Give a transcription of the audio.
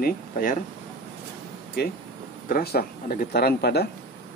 Ini tayar. Oke, terasa ada getaran pada.